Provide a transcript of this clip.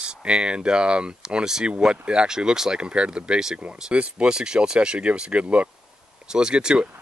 And I want to see what it actually looks like compared to the basic ones. This ballistic shell test should give us a good look. So let's get to it.